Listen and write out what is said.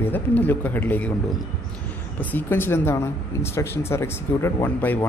ചെയ്ത് പിന്നെ ലുക്ക് ഹെഡിലേക്ക് കൊണ്ടുവന്നു. അപ്പോൾ സീക്വൻസിൽ എന്താണ്? Instructions are executed one by one.